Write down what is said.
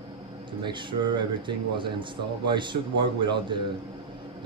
To make sure everything was installed. Well, it should work without the